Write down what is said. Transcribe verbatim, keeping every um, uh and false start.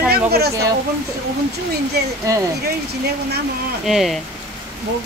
잘 먹을게요. 오 분, 오 분쯤 이제 예. 일요일 지내고 나면 예. 뭐.